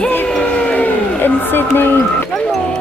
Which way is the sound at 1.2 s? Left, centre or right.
Left.